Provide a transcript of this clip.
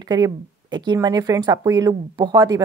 करिए। यकीन मानिए फ्रेंड्स, आपको ये लुक बहुत ही।